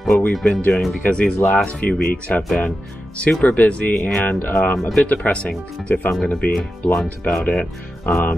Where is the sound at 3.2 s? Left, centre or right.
Left.